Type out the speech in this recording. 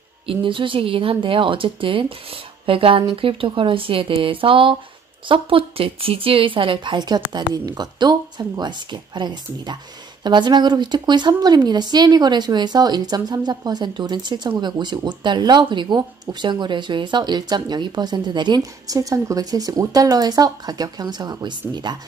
있는 소식이긴 한데요. 어쨌든 vegan cryptocurrency에 대해서 support, 지지 의사를 밝혔다는 것도 참고하시길 바라겠습니다. 자, 마지막으로 비트코인 선물입니다. CME 거래소에서 1.34% 오른 7,955달러, 그리고 옵션 거래소에서 1.02% 내린 7,975달러에서 가격 형성하고 있습니다.